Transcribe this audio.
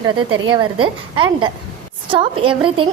தெரிய வருது. And stop every thing.